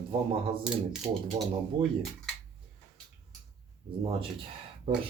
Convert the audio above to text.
Два магазини по два набої. Значить, перший.